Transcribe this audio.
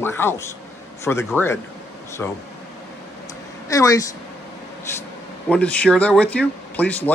My house for the grid. So anyways, just wanted to share that with you. Please like.